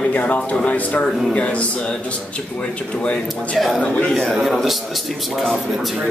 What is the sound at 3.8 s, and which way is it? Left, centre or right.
Speech, left.